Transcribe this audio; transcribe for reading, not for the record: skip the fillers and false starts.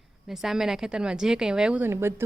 અને સામેના ખેતરમાં જે કંઈ વાવ્યું હતું ને બધું.